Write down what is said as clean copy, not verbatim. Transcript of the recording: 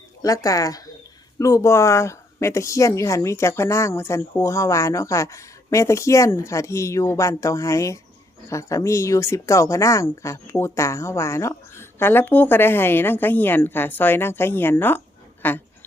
แล้วก็ รู้บ่แม่ตะเคียนอยู่หั้นมีจักพระนางว่าซั่นปู่เฮาว่าเนาะค่ะ แม่ตะเคียนค่ะ ที่อยู่บ้านเตาไห ค่ะก็มีอยู่19พระนางค่ะ ปู่ตาเฮาว่าเนาะค่ะ และปู่ก็ได้ให้นางขะเหียนค่ะซอยนางขะเหียนเนาะค่ะ